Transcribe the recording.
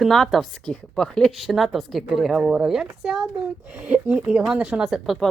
Натовських, похлеще натовських переговорів. Як сядуть. І головне, що нас.